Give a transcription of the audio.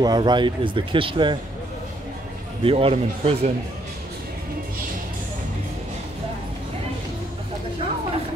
To our right is the Kishle, the Ottoman prison.